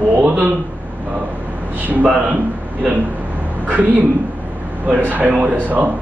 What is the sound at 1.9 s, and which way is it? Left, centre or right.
Speech, right.